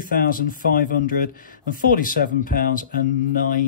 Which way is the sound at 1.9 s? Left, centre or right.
Left.